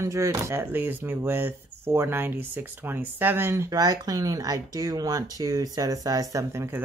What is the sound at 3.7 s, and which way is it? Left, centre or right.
Speech, right.